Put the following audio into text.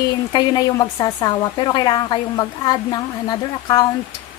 Kayo na yung magsasawa. Pero kailangan kayong mag-add ng another account.